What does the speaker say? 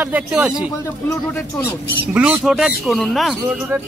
দেখতে পাচ্ছি। বলতে blue throated conure. Blue throated conure না? Blue throated.